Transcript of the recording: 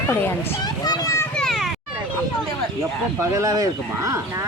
கொடையாஞ்சி. எப்போ பகலாவே இருக்குமா?